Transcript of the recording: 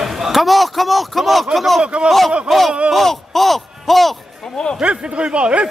Komm hoch, komm hoch, komm hoch, komm hoch, komm hoch, hoch, hoch, hoch, hoch. Komm hoch. Hüfte drüber, Hüfte.